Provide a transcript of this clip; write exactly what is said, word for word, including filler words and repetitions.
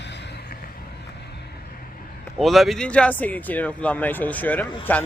Olabildiğince az teknik kelime kullanmaya çalışıyorum. Kendi